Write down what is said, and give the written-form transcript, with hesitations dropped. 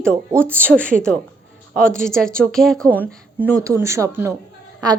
উচ্ছ্বসিত। অদ্রিজার চোখে এখন নতুন স্বপ্ন।